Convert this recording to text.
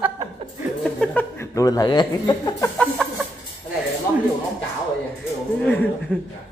Đu lên thử đi. Cái này là móc, ví dụ móc chảo rồi vậy, ví dụ.